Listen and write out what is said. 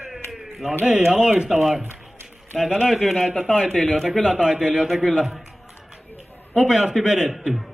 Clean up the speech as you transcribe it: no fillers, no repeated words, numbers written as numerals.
No niin, ja loistavaa. Näitä löytyy näitä taiteilijoita, kylätaiteilijoita kyllä. Upeasti vedetty.